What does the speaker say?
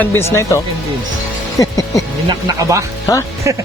Beans na ito. Beans. Minakna ka ba? Ha?